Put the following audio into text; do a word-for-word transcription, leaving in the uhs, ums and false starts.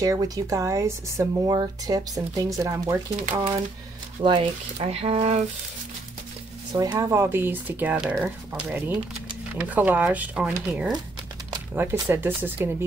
Share with you guys some more tips and things that I'm working on. Like I have, so I have all these together already and collaged on here. Like I said, this is gonna be